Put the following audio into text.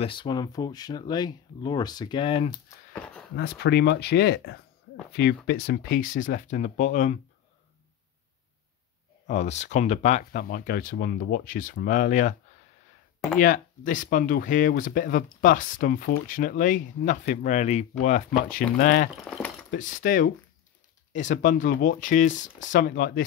This one, unfortunately. Lorus again. And that's pretty much it. A few bits and pieces left in the bottom. Oh, the Sekonda back. That might go to one of the watches from earlier. But yeah, this bundle here was a bit of a bust, unfortunately. Nothing really worth much in there. But still, it's a bundle of watches. Something like this.